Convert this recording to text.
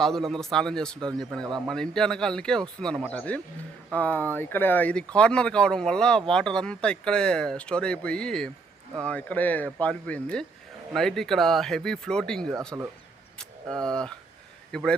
సాధువులందరూ స్నానం చేస్తుంటారని చెప్పాను కదా, మన ఇంటి వెనకాలకే వస్తుందన్నమాట అది. ఇక్కడ ఇది కార్నర్ కావడం వల్ల వాటర్ అంతా ఇక్కడే స్టోర్ అయిపోయి ఇక్కడే పారిపోయింది. నైట్ ఇక్కడ హెవీ ఫ్లోటింగ్ అసలు. ఇప్పుడైతే.